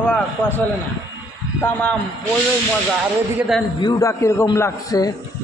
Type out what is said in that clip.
কোয়া চলে না, তামাম ওই ওই মজা। আর ওইদিকে দেখেন ভিউটা কীরকম লাগছে।